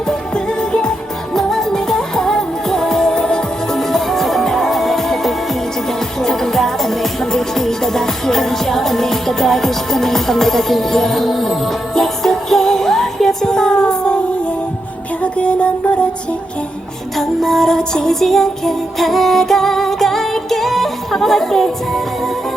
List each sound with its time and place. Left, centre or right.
0.1 s music: centre
3.8 s music: centre
15.2 s music: left
17.2 s music: centre